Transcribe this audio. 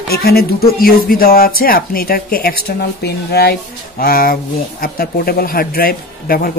এখানে দুটো ইউএসবি দেওয়া আছে, আপনি এটাকে external pen drive, আপনার portable hard drive ব্যবহার।